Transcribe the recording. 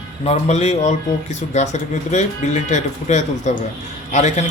Normally অল্প কিছু গাছের ভিতরে বিল্ডিংটা এটা ফুটিয়ে তুলতে হবে। আর এখানে।